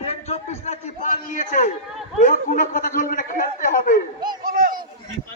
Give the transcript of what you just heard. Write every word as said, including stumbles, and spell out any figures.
চব্বিশ নাকি পান নিয়েছে, ওর কোনো কথা চলবে না, খেলতে হবে।